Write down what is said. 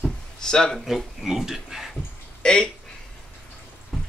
7. Oh, moved it. 8.